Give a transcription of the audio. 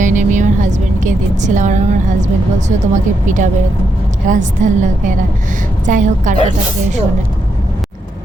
আমি আমার হাজব্যান্ডকে দিচ্ছিলাম, আর আমার হাজব্যান্ড বলছিল তোমাকে পিটাবে রাস্তার লোকেরা। যাই হোক, কার কথা কে শোনে।